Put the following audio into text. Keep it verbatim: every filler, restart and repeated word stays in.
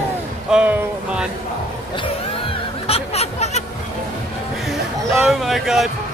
Oh man. Oh my god.